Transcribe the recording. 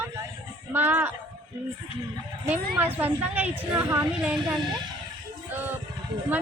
మేము మా సొంతంగా ఇచ్చిన హామీలు ఏంటంటే.